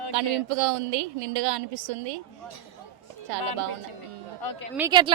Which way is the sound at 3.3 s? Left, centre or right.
Right.